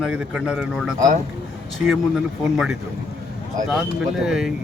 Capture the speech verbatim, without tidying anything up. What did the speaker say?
ಏನಾಗಿದೆ ಕಣ್ಣಾರೆ ನೋಡೋಣ ಅಂತ ಸಿ ಎಮ್ ನನಗೆ ಫೋನ್ ಮಾಡಿದ್ರು. ಅದಾದಮೇಲೆ.